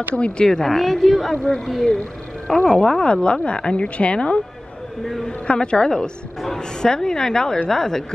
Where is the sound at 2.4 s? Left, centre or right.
Left.